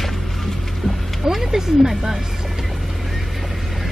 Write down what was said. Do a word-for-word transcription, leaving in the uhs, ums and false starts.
I wonder if this is my bus.